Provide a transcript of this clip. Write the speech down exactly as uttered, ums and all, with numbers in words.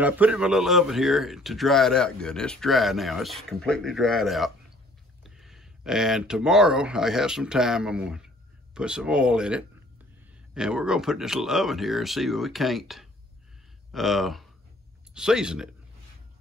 I put it in my little oven here to dry it out good. It's dry now. It's completely dried out. And tomorrow I have some time. I'm gonna put some oil in it. And we're gonna put it in this little oven here and see if we can't uh, season it.